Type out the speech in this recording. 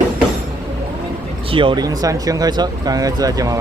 903全开车，刚刚再见，拜拜。